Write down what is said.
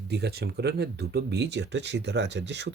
দ্বিঘাত সমীকরণের দুটো বীজ, এটা শ্রীধর আচার্যের সূত্র।